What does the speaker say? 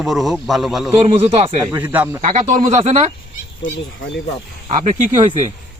বড় হোক, ভালো ভালো। তরমুজও তো আছে। আর বেশি দাম না। কাকা, তরমুজ আছে না? তরমুজ হয়নি বাপ। আপনি কি কি হয়েছে?